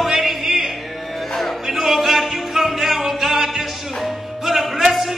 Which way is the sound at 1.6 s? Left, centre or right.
Centre.